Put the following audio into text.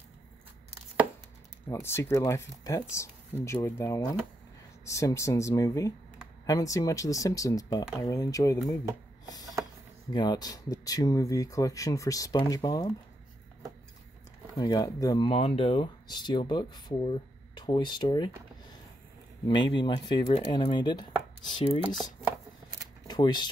Got Secret Life of Pets. Enjoyed that one. Simpsons movie. Haven't seen much of The Simpsons, but I really enjoy the movie. Got the two movie collection for SpongeBob. We got the Mondo Steelbook for Toy Story. Maybe my favorite animated series. Toy